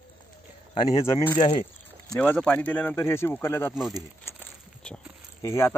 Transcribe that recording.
आणि हे जमीन जी आहे, देवाचं पाणी दिल्यानंतर हे अशी उकरल्या जात नव्हती. हे आता.